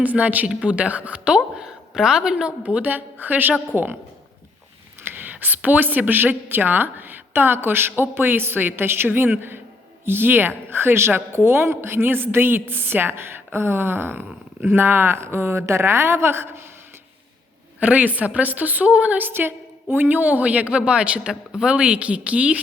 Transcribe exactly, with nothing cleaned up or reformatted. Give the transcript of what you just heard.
Значить, буде хто? Правильно, буде хижаком. Спосіб життя також описуєте, що він є хижаком, гніздиться е, на е, деревах. Риса пристосованості. У нього, як ви бачите, великі кігті.